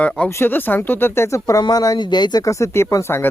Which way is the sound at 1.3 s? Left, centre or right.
Left.